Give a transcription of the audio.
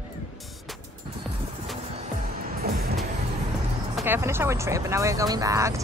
Okay, I finished our trip and now we're going back.